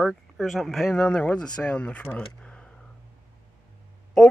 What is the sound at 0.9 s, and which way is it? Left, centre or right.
Speech, left.